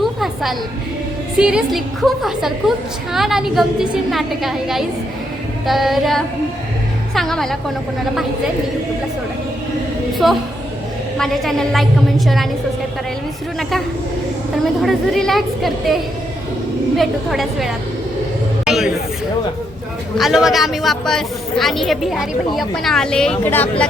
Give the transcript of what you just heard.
खूप हसाल, सिरियसली खूप हसाल. खूप छान आणि गमतीशीर नाटक आहे गाईज. तर सांगा मला कोणाकोणाला पाहायचं आहे, मी यूट्यूबला सोडा. सो माझ्या channel like, comment, share आणि सबस्क्राईब करायला विसरू नका. तर मी थोडंसं रिलॅक्स करते, भेटू थोड्याच वेळात. आलो बघा आम्ही वापस आणि हे बिहारी भैया पण आले इकडं आपला.